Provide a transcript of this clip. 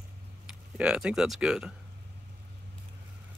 Yeah, I think that's good.